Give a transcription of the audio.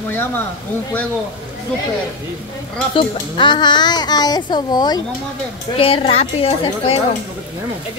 ¿Cómo se llama? Un fuego súper rápido. Ajá, a eso voy. ¿Cómo vamos a ver? Qué rápido ese fuego. Lo que tenemos.